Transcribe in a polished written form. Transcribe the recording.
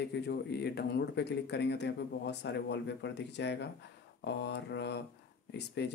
कि जो ये डाउनलोड पे क्लिक करेंगे तो यहाँ पे बहुत सारे वॉलपेपर दिख जाएगा और इस पे।